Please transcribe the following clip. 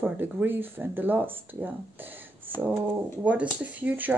The grief and the loss, yeah. So what is the future?